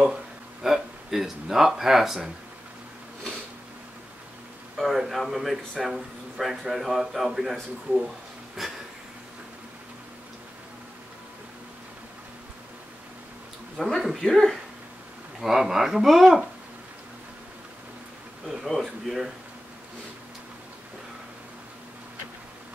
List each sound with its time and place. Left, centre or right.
0.0 s a sound: centre
4.7 s speech: centre
8.6 s speech: centre
13.7 s speech: centre
15.4 s speech: centre
18.8 s speech: centre